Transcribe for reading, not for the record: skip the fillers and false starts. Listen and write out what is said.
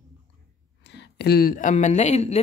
اما نلاقي.